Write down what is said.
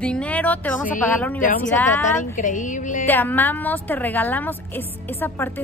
Dinero, te vamos a pagar la universidad. Te vamos a tratar increíble. Te amamos, te regalamos. Esa parte.